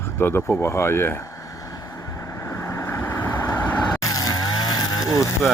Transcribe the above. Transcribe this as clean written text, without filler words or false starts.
Хто допомагає. Усе.